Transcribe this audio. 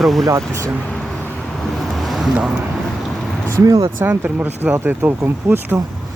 Прогулятися. Да. Сміла центр, можна сказати, толком пусто.